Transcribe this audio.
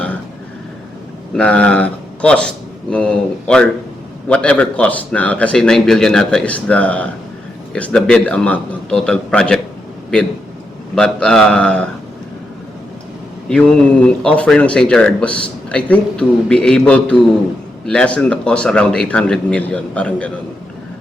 Na cost, no, or whatever cost na, kasi 9 billion nata is the bid amount, no, total project bid. But yung offer ng St. Gerard was, I think, to be able to lessen the cost around 800 million, parang ganun.